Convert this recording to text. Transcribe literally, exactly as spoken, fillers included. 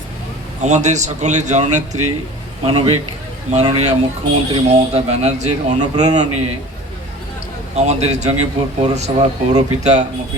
আমাদের সকলের জননেত্রী মানবিক মাননীয় মুখ্যমন্ত্রী মমতা ব্যানার্জির অনুপ্রেরণা নিয়ে আমাদের জঙ্গিপুর পৌরসভার পৌরপিতা।